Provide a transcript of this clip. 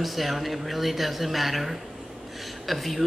Down. It really doesn't matter. If you